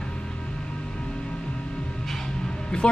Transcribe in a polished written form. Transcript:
Before